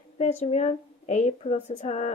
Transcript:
빼주면 a 플러스 4.